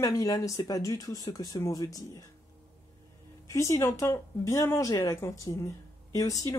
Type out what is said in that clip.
Mamilla ne sait pas du tout ce que ce mot veut dire. Puis il entend bien manger à la cantine, et aussi le